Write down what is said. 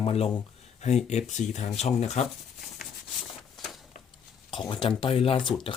มาลงให้ FC ทางช่องนะครับ ของอาจารย์ต้อยล่าสุดนะ